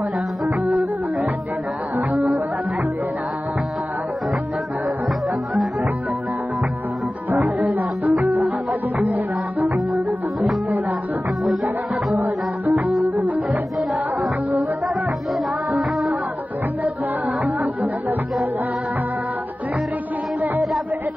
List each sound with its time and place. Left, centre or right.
7.4 s music: centre
7.7 s music: right
13.5 s music: centre
15.7 s music: centre